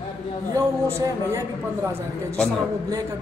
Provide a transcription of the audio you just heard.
ये वो सेम है, ये भी 15,000 के, जिस तरह वो ब्लैक।